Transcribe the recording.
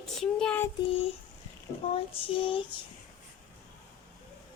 Kim geldi? Ponçik.